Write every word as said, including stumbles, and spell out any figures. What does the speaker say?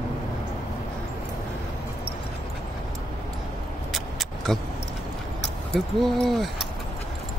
Come. Good boy.